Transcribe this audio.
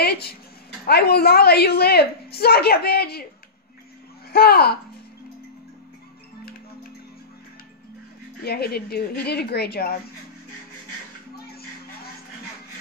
Bitch! I will not let you live! Suck it, bitch! Ha! Yeah, he did a great job.